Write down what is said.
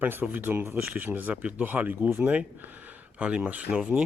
Państwo widzą, weszliśmy do hali głównej, hali maszynowni.